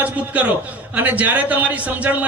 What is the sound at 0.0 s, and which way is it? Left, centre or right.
A man's voice, centre.